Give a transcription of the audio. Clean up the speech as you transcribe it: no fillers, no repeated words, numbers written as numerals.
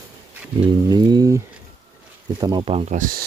Ini kita mau pangkas.